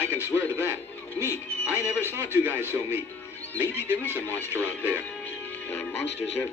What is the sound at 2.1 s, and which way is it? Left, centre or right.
Speech, right.